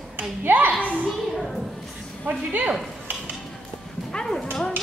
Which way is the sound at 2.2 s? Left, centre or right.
Right.